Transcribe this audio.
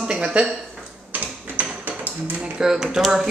Something with it. I'm gonna go the door here.